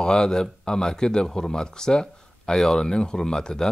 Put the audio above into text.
Og'a deb, amaki deb hurmat qilsa, ayolining hurmatidan.